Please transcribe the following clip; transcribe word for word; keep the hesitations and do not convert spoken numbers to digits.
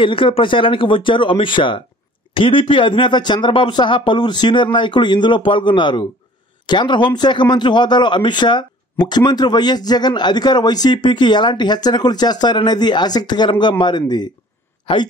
ఎన్నికల ప్రచారానికి వచ్చారు అమిత్ షా. టీడీపీ అధినేత చంద్రబాబు సహా పలువురు సీనియర్ నాయకులు ఇందులో పాల్గొన్నారు. కేంద్ర హోంశాఖ మంత్రి హోదాలో అమిత్ షా ముఖ్యమంత్రి వైఎస్ జగన్ అధికార వైసీపీకి ఎలాంటి హెచ్చరికలు చేస్తారనేది ఆసక్తికరంగా మారింది. అయితే.